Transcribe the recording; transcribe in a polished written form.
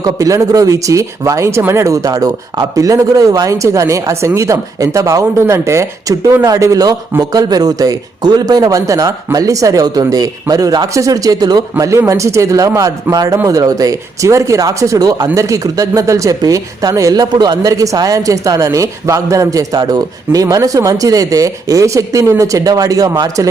ఒక పిల్లను గ్రోవి ఇచ్చి వాయించమని అడుగుతాడు. ఆ పిల్లను గ్రోవి వాయించగానే ఆ సంగీతం ఎంత బాగుంటుందంటే చుట్టూ ఉన్న అడవిలో మొక్కలు పెరుగుతాయి. కూలిపోయిన వంతెన మళ్ళీ సరి అవుతుంది. మరియు రాక్షసుడి చేతులు మళ్ళీ మనిషి చేతులా మారడం మొదలవుతాయి. చివరికి రాక్షసుడు అందరికీ కృతజ్ఞతలు చెప్పి తాను ఎల్లప్పుడూ అందరికీ సహాయం చేస్తానని వాగ్దానం చేస్తాడు. నీ మనసు మంచిదైతే ఏ శక్తి నిన్ను చెడ్డవాడిగా మార్చలేదు.